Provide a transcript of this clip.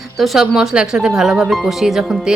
তো সব মশলা একসাথে ভালোভাবে কষিয়ে যখন তেল